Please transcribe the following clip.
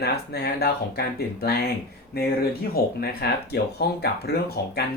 นัสนะฮะดาวของการเปลี่ยนแปลงในเรือนที่6นะครับเกี่ยวข้องกับเรื่องของการ